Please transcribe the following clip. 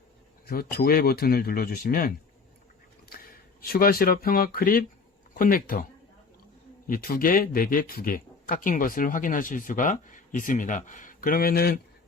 그래서 조회 버튼을 눌러주시면 슈가시럽 평화 크립 커넥터 이 2개, 4개, 2개 깎인 것을 확인하실 수가 있습니다. 그러면은